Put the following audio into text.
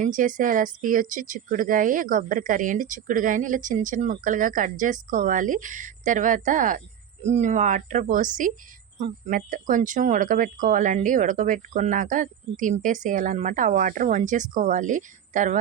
నేను చేసే రెసిపీ వచ్చి చిక్కుడుకాయ కొబ్బరి కర్రీ అండి. చిక్కుడుకాయని ఇలా చిన్న చిన్న ముక్కలుగా కట్ చేసుకోవాలి. తర్వాత వాటర్ పోసి కొంచెం ఉడకబెట్టుకోవాలండి. ఉడకబెట్టుకున్నాక దింపేసేయాలన్నమాట. ఆ వాటర్ వంచేసుకోవాలి. తర్వాత.